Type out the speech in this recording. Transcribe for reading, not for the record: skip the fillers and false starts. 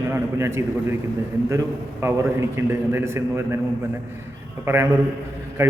ഇപ്പോൾ ഞാൻ ചെയ്തുകൊണ്ടിരിക്കുന്നത്. എന്തൊരു പവർ എനിക്കുണ്ട്. എന്തായാലും സിനിമ വരുന്നതിന് മുമ്പ് തന്നെ പറയാനുള്ളൊരു കഴിവ്.